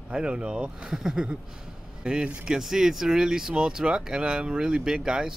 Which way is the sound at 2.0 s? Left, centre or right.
Centre.